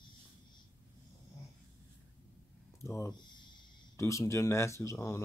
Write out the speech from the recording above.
Or do some gymnastics. I don't know.